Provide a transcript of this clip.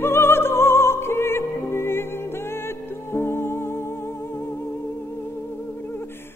Occhi.